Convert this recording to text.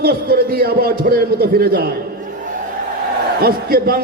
করে দিয়ে আবার ঝড়ের মতো ফিরে যায়। আজকে।